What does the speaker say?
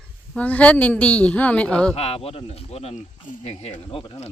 ꞌMắn hết đi đi hả ꞌmẹ. Kha bót ꞌnặn, bót ꞌnặn hẻng hẻng ꞌnọ pay ꞌtáng ꞌnặn.